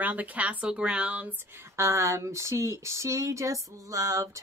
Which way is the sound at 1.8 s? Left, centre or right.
Right.